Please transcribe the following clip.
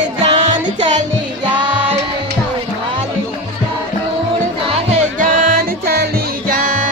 जान चली जाए, चाहे जान चली जाए।